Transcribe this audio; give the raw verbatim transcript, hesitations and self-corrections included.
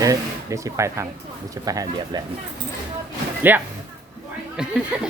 เดี๋ยวสิไปทางเดี๋ยวสิไปให้เรียบแหละ เรียบ